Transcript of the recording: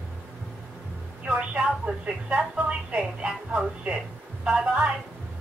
Your shout was successfully saved and posted. Bye-bye.